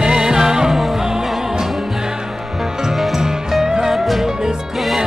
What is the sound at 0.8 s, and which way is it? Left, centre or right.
Music, centre.